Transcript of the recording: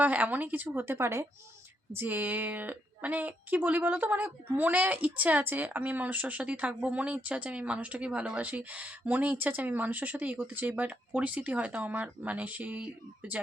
এমনই কিছু হতে পারে যে মানে কি বলি বলো তো, মানে মনে ইচ্ছে আছে আমি মানুষটার সাথেই থাকবো, মনে ইচ্ছা আছে আমি মানুষটাকে ভালোবাসি, মনে ইচ্ছা আছে আমি মানুষটার সাথে এগোতে চাই, বাট পরিস্থিতি হয়তো আমার মানে সেই।